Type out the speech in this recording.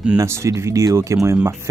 Nan swit videyo ke mwen menm m ap fè.